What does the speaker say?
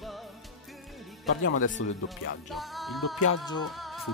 Parliamo adesso del doppiaggio. Il doppiaggio fu